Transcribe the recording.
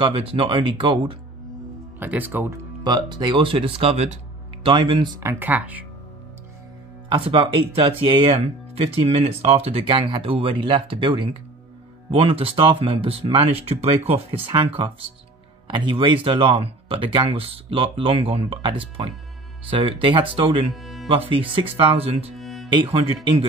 Discovered not only gold, like this gold, but they also discovered diamonds and cash. At about 8:30 AM, 15 minutes after the gang had already left the building, one of the staff members managed to break off his handcuffs and he raised the alarm, but the gang was long gone at this point. So they had stolen roughly 6,800 ingots.